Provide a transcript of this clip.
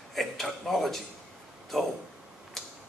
And technology, though.